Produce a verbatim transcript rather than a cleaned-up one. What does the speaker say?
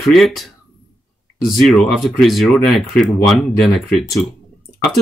Create zero, after create zero, then I create one, then I create two. After